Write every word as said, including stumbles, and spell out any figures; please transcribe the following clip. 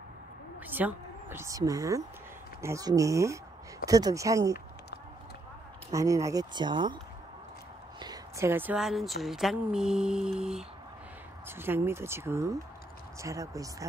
그죠? 그렇지만 나중에 더더욱 향이 많이 나겠죠. 제가 좋아하는 줄장미, 줄장미도 지금 자라고 있어요.